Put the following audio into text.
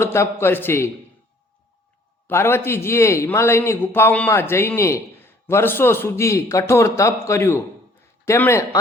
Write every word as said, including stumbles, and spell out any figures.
તપ કરશે. પાર્વતીજીએ હિમાલયની ગુફાઓમાં જઈને વર્ષો સુધી કઠોર તપ કર્યું. તેમણે.